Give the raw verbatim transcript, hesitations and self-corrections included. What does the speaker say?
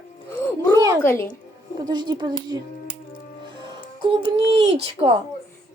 Брокколі. Подожди, подожди. Клубничка.